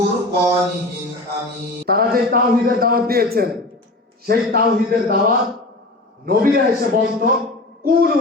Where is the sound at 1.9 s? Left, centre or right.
Right.